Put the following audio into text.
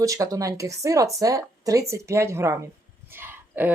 Точка тоненьких сира — це 35 грамів.